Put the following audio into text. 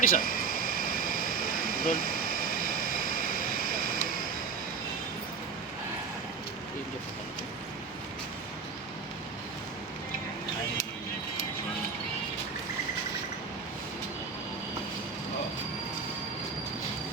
Sir. Role. ఏం చెప్తాను?